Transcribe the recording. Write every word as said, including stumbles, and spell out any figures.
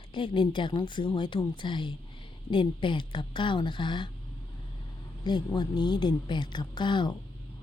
เลขเด่นจากหนังสือหวยธงชัย เด่นแปดกับเก้านะคะ เลขงวดนี้เด่นแปดกับเก้า